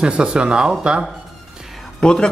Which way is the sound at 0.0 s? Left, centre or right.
Centre.